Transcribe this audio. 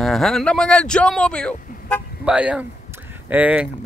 Ajá, andamos en el Showmobile. Vaya.